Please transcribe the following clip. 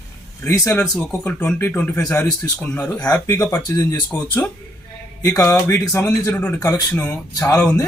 Resellers ఒక్కొక్కరు 20-25 శారీస్ తీసుకుంటున్నారు. హ్యాపీగా పర్చేజింగ్ చేసుకోవచ్చు. ఇక వీటికి సంబంధించినటువంటి కలెక్షన్ చాలా ఉంది.